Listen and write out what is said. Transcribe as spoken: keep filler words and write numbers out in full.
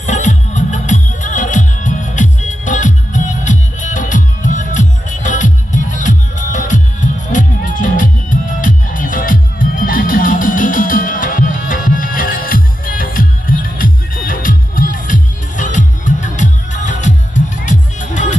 कोई नतीजे मोकळे कायम. लाडगाव.